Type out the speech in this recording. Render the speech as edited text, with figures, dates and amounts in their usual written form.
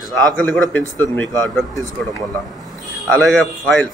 ఆకలి కూడా పెంచుతుంది మీకు ఆ డ్రగ్ తీసుకోవడం వల్ల. అలాగే ఫైల్స్.